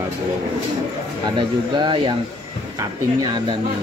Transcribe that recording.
Bagus. Ada juga yang cuttingnya ada nih.